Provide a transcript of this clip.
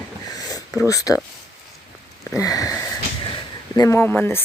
Просто нема в мене.